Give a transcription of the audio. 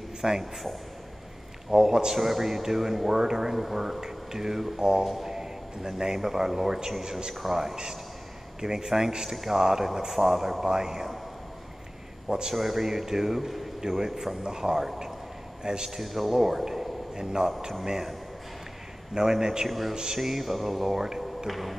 Thankful. All whatsoever you do in word or in work, do all in the name of our Lord Jesus Christ, giving thanks to God and the Father by him. Whatsoever you do, do it from the heart, as to the Lord, and not to men, knowing that you will receive of the Lord the reward.